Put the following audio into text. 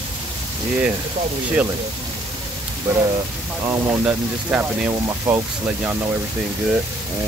Yeah, chilling. But I don't want nothing, just tapping in with my folks, letting y'all know everything good.